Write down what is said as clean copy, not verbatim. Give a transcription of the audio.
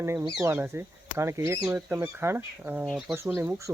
મૂકવાના છે, કારણ કે એકનું એક તમે ખાણ પશુને મૂકશો.